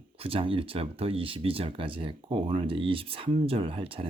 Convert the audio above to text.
9장 1절부터 22절까지 했고 오늘 이제 23절 할 차례.